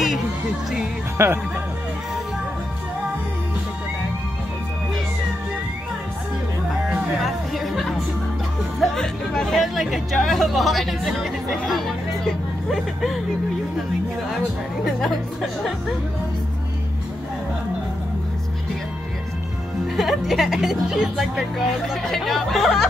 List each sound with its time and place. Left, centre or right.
0.0 s music: centre
1.1 s speech: right
7.2 s music: centre
8.9 s speech: centre
12.6 s speech: centre
15.0 s speech: centre
20.0 s speech: centre